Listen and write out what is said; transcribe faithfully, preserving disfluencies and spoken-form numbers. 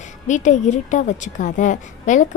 வீட்டை இருட்டாக வச்சுக்காத. விளக்கு.